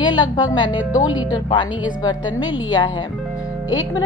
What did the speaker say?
ये लगभग मैंने 2 लीटर पानी इस बर्तन में लिया है। 1 मिनट।